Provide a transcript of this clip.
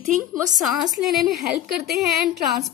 वो सांस लेने में हेल्प करते हैं एंड।